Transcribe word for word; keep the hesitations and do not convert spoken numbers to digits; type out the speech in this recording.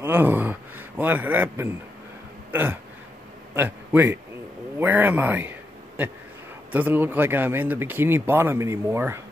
Oh, what happened? Uh, uh, wait, where am I? Uh, doesn't look like I'm in the Bikini Bottom anymore.